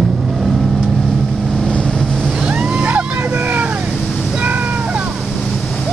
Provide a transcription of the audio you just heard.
Yeah, baby! Yeah!